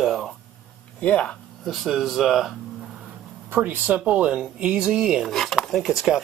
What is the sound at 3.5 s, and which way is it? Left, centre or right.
Speech, right.